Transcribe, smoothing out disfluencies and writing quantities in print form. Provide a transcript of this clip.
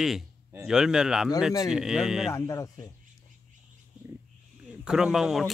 열매를 안 맺히게. 열매를 안 달았어요. 그런 방법으로.